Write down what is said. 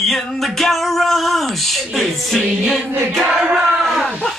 In the garage! It's tea in the garage!